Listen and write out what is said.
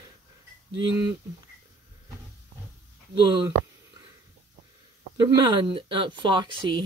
They're mad at Foxy.